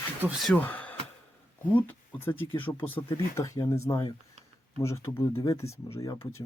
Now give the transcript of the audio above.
То все. Good. Оце тільки що по сателітах, я не знаю. Може, хто буде дивитись, може, я потім.